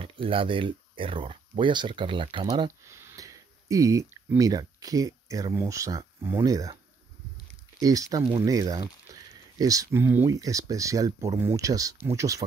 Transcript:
La del error. Voy a acercar la cámara y mira qué hermosa moneda. Esta moneda es muy especial por muchos factores.